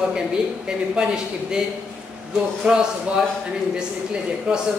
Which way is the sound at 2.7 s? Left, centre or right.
Centre.